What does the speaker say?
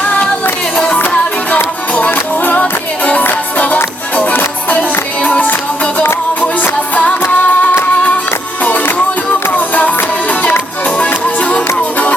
Калину за вікном, одну родину за столом, одну стежину, щоб додому йшла сама, одну любов на все життя, одну журбу до